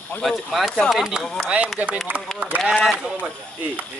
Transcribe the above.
Macam Fendi. Main macam Fendi. Yes. Eh.